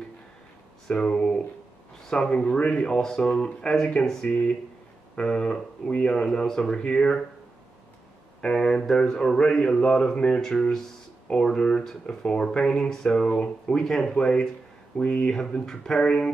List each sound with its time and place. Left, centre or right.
0.8 s speech: centre
8.4 s speech: centre